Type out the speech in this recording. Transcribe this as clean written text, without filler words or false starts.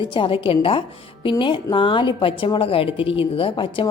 ചതയ്ക്കണ്ട. പിന്നെ 4 പച്ചമുളകാണ് എടുത്തിരിക്കുന്നത്.